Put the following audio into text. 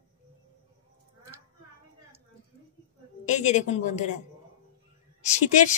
এই যে দেখুন বন্ধুরা, শীতের।